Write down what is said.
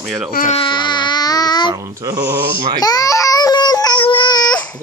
Me a little dead flower that you found. Oh my god.